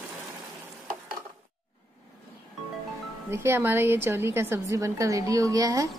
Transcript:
देखिए हमारा ये चौली का सब्जी बनकर रेडी हो गया है।